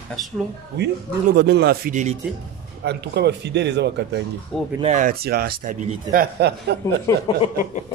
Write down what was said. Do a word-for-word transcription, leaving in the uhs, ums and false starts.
Asolo. Oui. Bino babengaka fidélité. En tout cas, bafidèle eza Bakatangi. Oyo mpena atiraka stabilité.